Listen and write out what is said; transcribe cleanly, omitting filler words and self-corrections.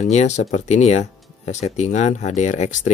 Seperti ini ya, settingan HDR Extreme.